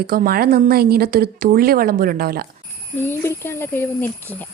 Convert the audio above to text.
മഴ നിന്ന് കഴിഞ്ഞിട്ടൊരു തുള്ളി വെള്ളം പോലും ഉണ്ടാവില്ല. മീൻ പിടിക്കാനുള്ള കഴിവൊന്നും എനിക്കില്ല.